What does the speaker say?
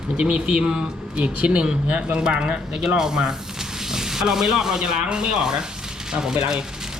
มันจะมีฟิล์มอีกชิ้นหนึ่งฮะบางๆฮะแล้วจะลอกออกมา ถ้าเราไม่ลอกเราจะล้างไม่ออกนะผมไปล้างเอง